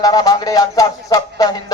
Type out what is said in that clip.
नाना भांगडे यांचा सप्त हिंद.